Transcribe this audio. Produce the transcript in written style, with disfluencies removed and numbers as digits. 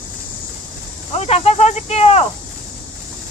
여기 잠깐 서실게요.